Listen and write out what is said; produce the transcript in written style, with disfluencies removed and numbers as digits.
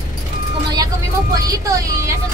Como ya comimos pollito y eso.